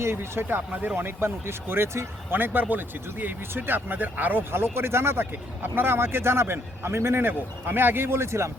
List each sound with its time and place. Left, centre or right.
0.0 s speech: right
2.4 s speech: right